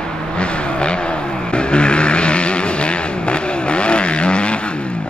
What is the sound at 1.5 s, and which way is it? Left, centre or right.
Vehicle, left.